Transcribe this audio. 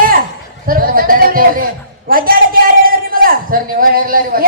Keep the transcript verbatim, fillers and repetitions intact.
Sir, ಒದ್ದಾಡತ್ತೇವ್ರಿ. ಒದ್ದಾಡತ್ತೆ ಯಾರು ಹೇಳಿದ್ರು ನಿಮಗ? ಸರ್, ನೀವ ಹೇಳಲ್ಲ ರೀ.